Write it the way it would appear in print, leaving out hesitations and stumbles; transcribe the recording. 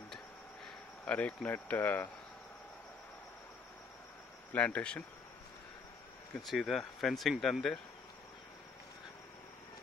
Arecanut plantation. You can see the fencing done there.